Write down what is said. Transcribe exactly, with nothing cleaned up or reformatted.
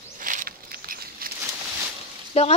Dong.